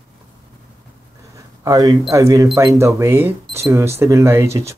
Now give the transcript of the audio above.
I will find a way to stabilize its